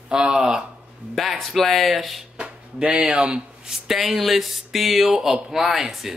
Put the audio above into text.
Backsplash, damn stainless steel appliances.